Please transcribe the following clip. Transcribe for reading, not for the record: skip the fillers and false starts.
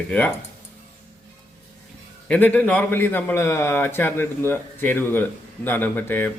എടുക്കുക. എന്നിട്ട് നോർമലി നമ്മൾ അച്ചാറിനിടുന്ന ചേരുവകൾ എന്താണ്, മറ്റേ